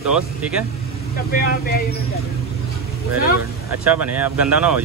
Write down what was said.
दोस्त ठीक है, वेरी गुड, अच्छा बने, अब गंदा ना हो।